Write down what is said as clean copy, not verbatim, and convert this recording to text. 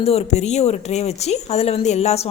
வந்து ஒரு பெரிய ஒரு ட்ரே வச்சு அதில் வந்து எல்லா.